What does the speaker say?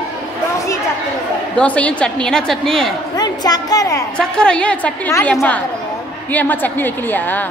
தோசையும் சட்னி. என்ன சட்னி? சக்கரை. சக்கரை. ஏன் சட்னி வைக்கலையாம்மா? ஏன் அம்மா சட்னி வைக்கலையா?